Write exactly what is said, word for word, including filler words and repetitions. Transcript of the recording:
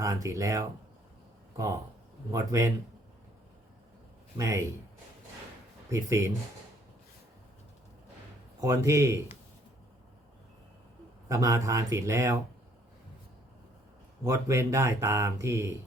ทานศีลแล้ว ก็งดเว้น ไม่ ผิดศีล คนที่ สมาทานศีลแล้ว งดเว้นได้ตามที่